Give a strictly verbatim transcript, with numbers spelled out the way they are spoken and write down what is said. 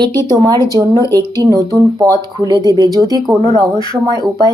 এটি তোমার জন্য একটি নতুন পথ খুলে দেবে। যদি কোনো রহস্যময় উপায়ে।